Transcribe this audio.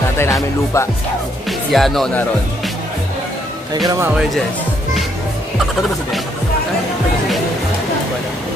Antay namin lupa. Si Ano na ron. Kaya ka naman, Kuya Jess. Pwede ba si Jess? Pwede si Jess?